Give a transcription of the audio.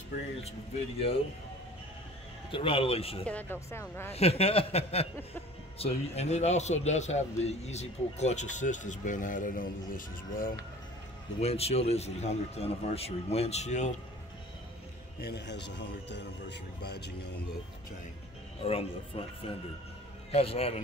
Experience with video. Is that right, Alicia? Yeah, that don't sound right. So, and it also does have the EasyPull clutch assist has been added onto this as well. The windshield is the 100th anniversary windshield, and it has the 100th anniversary badging on the chain or on the front fender. Has a lot of